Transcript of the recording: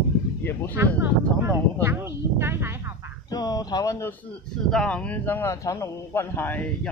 也不是长荣、阳明应该还好吧？就台湾的四大航运商啊，长荣、万海、